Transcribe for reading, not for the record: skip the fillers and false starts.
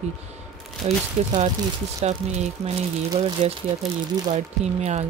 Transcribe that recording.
थी। और इसके साथ ही इसी स्टफ में एक मैंने ये वाला ड्रेस लिया था, ये भी वाइट थीम में आ।